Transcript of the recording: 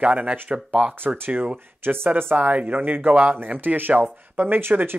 got an extra box or two, just set aside. You don't need to go out and empty a shelf, but make sure that you've